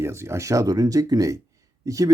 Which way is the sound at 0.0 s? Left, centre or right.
Right.